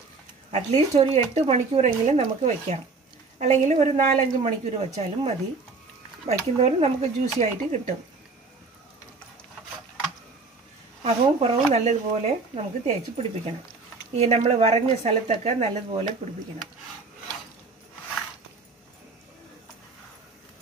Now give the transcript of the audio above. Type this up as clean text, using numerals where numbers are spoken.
At least ഒരു 8 മണിക്കൂറെങ്കിലും നമുക്ക് വയ്ക്കാം. അല്ലെങ്കിൽ ഒരു 4-5 മണിക്കൂർ വെച്ചാലും മതി. വയ്ക്കുന്നതോറും നമുക്ക് ജ്യൂസി ആയിട്ട് കിട്ടും. അകവും പുറവും നല്ലതുപോലെ നമുക്ക് തേച്ച് പിടിപ്പിക്കണം. ഈ നമ്മൾ വരഞ്ഞ സ്ഥലത്തൊക്കെ നല്ലതുപോലെ പിടിപ്പിക്കണം.